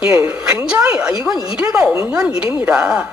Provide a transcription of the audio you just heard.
예, 굉장히 이건 이례가 없는 일입니다.